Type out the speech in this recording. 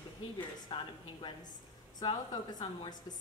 Behaviors found in penguins, so I will focus on more specific.